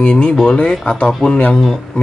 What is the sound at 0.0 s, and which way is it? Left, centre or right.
Speech, left.